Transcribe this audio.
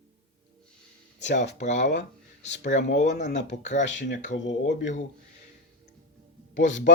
Ця вправа спрямована на покращення кровообігу, позбавлення.